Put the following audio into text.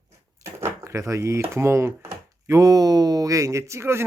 그래서 이 구멍 요게 이제 찌그러지는.